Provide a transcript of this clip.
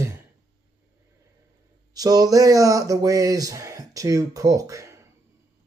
So they are the ways to cook.